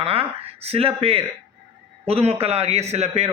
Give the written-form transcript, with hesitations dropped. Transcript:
ஆனால் சில பேர், பொதுமக்களாகிய சில பேர்.